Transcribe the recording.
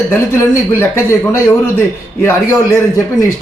దళితులన్నీ లెక్క చేయకుండా ఎవరు అడిగేవాళ్ళు లేరని చెప్పి నీ.